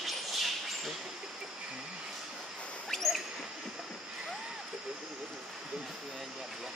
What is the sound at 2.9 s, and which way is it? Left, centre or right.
Rodents, centre.